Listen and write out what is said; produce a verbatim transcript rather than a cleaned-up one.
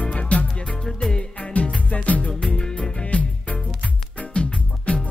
My doc yesterday and he says to me,